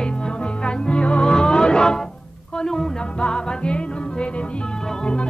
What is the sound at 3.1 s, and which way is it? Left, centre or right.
Music, left.